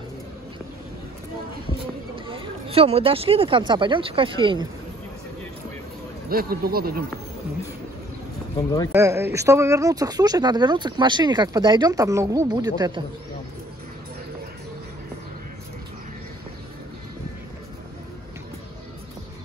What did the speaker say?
Все, мы дошли до конца, пойдемте в кофейню. Да, хоть до угла дойдем. Чтобы вернуться к суше, надо вернуться к машине. Как подойдем, там на углу будет это.